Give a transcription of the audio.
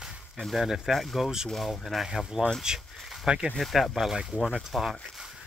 And then if that goes well and I have lunch, if I can hit that by like 1 o'clock,